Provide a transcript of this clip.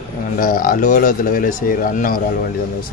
எங்களோட அலுவலகத்தில் வேலை செய்கிற அண்ணன் ஒரு ஆள் வேண்டி தந்தது.